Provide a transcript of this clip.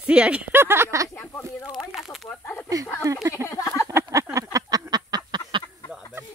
Sí, Ay, lo que se han comido hoy, la sopota de pescado que les he dado. No, a ver.